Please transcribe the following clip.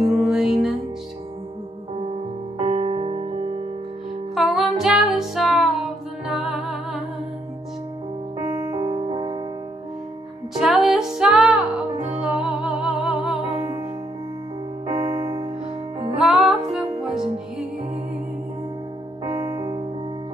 Lay next to. Oh, I'm jealous of the night. I'm jealous of the love, a love that wasn't here.